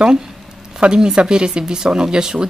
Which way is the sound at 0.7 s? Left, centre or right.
Right.